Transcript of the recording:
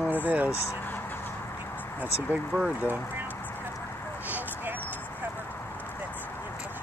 What it is. That's a big bird, though.